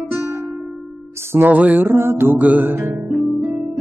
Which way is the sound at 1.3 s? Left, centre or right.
Right.